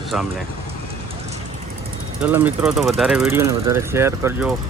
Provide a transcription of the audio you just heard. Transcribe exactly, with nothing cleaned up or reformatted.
સામને. ચલો મિત્રો, તો વધારે વિડીયોને વધારે શેર કરજો.